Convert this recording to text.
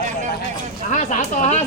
53ต่อ